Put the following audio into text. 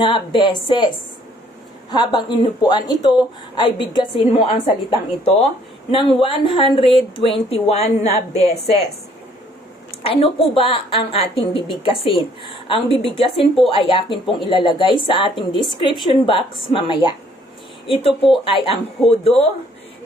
Na beses. Habang inupuan ito, ay bigkasin mo ang salitang ito ng 121 na beses. Ano po ba ang ating bibigkasin? Ang bibigkasin po ay akin pong ilalagay sa ating description box mamaya. Ito po ay ang Hudo.